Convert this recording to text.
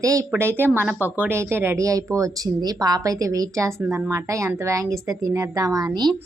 ఇప్పుడైతే మన పకోడీ అయితే రెడీ అయిపోవచ్చింది. పాప అయితే వెయిట్ చేస్తుంది అనమాట, ఎంత వేగంగా ఇస్తే తినేద్దామా అని.